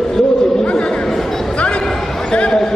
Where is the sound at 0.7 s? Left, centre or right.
Left.